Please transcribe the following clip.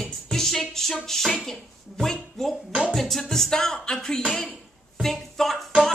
You shake, shook, shaking. Wake, woke, woken to the style I'm creating. Think, thought, thought.